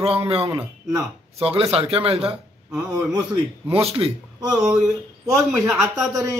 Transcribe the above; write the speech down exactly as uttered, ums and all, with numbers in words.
Wrong मेळोंक ना? ना. सगळे सारके मेळटा? हय, mostly. Mostly. हय हय, पॉज मशीन आतां तरी.